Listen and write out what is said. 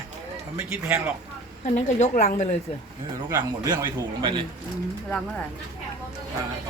มันไม่คิดแพงหรอก อันนั้นก็ยกลังไปเลยสิ เออลูกลังหมดเรื่องไปถูกลงไปเลย ลังเท่าไหร่ อ่า